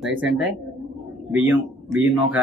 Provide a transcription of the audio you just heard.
Rice అంటే బియ్యం నూక.